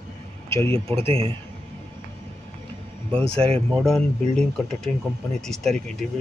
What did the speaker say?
चलिए पढ़ते हैं। बहुत सारे modern building constructing company 30 तारीख इंटरव्यू।